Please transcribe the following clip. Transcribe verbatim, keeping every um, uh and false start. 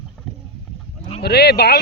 రే ball.